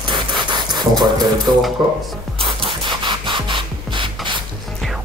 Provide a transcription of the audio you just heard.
Con qualche ritocco.